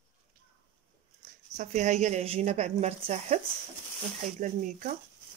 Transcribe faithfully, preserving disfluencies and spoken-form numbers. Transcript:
صافي ها هي العجينة بعد ما ارتاحت، ونحيد لها الميكا.